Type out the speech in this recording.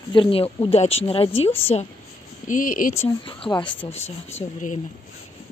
Вернее, удачно родился и этим хвастался все время.